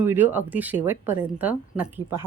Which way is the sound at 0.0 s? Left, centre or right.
Centre.